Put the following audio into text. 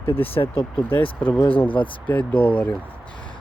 50, тобто десь приблизно 25 доларів.